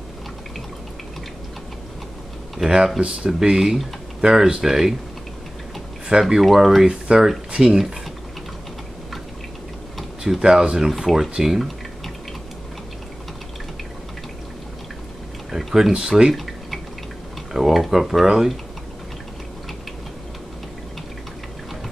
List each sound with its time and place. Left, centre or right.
2.6 s speech: centre
6.2 s speech: centre
6.9 s speech: centre
10.4 s speech: centre
15.5 s speech: centre
17.5 s speech: centre